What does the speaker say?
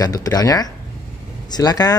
Dan tutorialnya, silakan.